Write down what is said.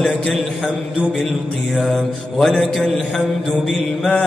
ولك الحمد بالقيام، ولك الحمد بالمال.